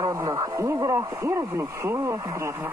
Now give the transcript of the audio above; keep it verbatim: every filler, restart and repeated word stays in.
Народных играх и развлечениях древних.